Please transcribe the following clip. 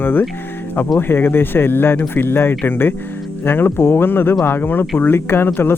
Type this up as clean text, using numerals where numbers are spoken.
അപ്പോൾ ഏകദേശം എല്ലാവരും ഫില്ലായിട്ടുണ്ട്. ഞങ്ങൾ പോകുന്നത് വാഗമൺ പുള്ളിക്കാനത്തുള്ള